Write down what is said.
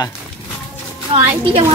Rồi, chứ.